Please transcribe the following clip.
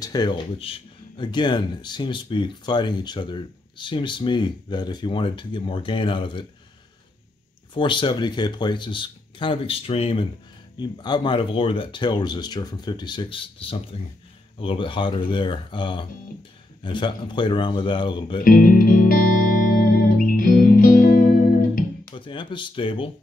Tail, which again seems to be fighting each other. It seems to me that if you wanted to get more gain out of it, 470K plates is kind of extreme, and I might have lowered that tail resistor from 56 to something a little bit hotter there. And in fact, I played around with that a little bit. But the amp is stable.